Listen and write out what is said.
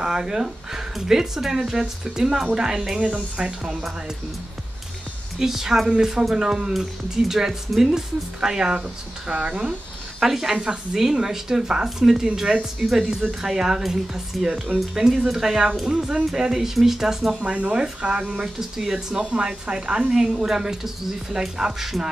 Frage: Willst du deine Dreads für immer oder einen längeren Zeitraum behalten? Ich habe mir vorgenommen, die Dreads mindestens 3 Jahre zu tragen, weil ich einfach sehen möchte, was mit den Dreads über diese 3 Jahre hin passiert. Und wenn diese 3 Jahre um sind, werde ich mich das nochmal neu fragen. Möchtest du jetzt nochmal Zeit anhängen oder möchtest du sie vielleicht abschneiden?